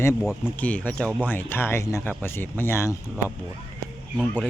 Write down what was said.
ในโบสถ์เมื่อกี้เขาเจ้าบ่ให้ถ่ายนะครับก็สิมาย่างรอบโบสถ์เมืองบริ